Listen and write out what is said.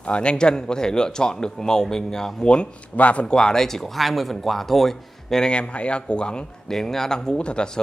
Nhanh chân có thể lựa chọn được màu mình muốn. Và phần quà ở đây chỉ có 20 phần quà thôi, nên anh em hãy cố gắng đến Đăng Vũ thật là sớm.